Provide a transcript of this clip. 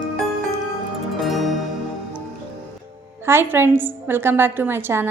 Hi friends, welcome back to my channel.